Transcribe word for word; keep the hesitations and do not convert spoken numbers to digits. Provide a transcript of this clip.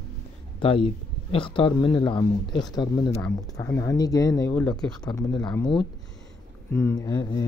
طيب اختر من العمود، اختر من العمود. فإحنا هنيجي هنا يقول لك اختر من العمود.